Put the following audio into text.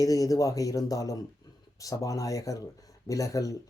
எதுவாக இருந்தாலும் சபாநாயகர் விலகல்.